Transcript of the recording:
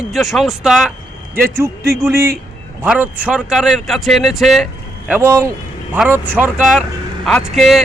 বাণিজ্য সংস্থা যে চুক্তিগুলি ভারত সরকারের কাছে এনেছে এবং ভারত সরকার আজকে।